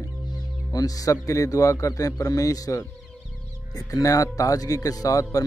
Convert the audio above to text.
उन सब के लिए दुआ करते हैं परमेश्वर, एक नया ताजगी के साथ।